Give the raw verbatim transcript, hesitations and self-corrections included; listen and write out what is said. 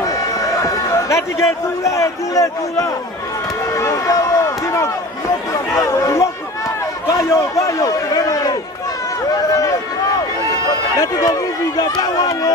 Natige tula, tula, tula. Sima. Bayo, bayo. Natigo muvinga bawawo.